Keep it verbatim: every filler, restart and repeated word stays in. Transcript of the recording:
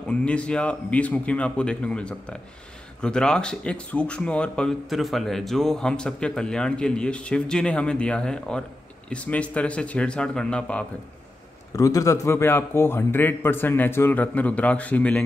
उन्नीस या बीस मुखी में आपको देखने को मिल सकता है। रुद्राक्ष एक सूक्ष्म और पवित्र फल है जो हम सबके कल्याण के लिए शिव जी ने हमें दिया है और इसमें इस तरह से छेड़छाड़ करना पाप है। रुद्र तत्व पे आपको hundred percent natural रत्न रुद्राक्ष ही मिलेंगे।